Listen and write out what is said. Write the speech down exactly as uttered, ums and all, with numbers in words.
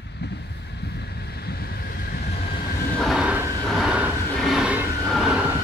(no speech)